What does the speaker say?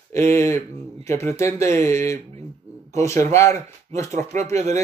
Que pretende conservar nuestros propios derechos.